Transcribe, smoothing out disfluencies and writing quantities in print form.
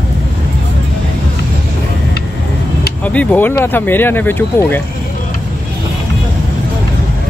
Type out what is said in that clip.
अभी बोल रहा था, मेरे आने पे चुप हो गए।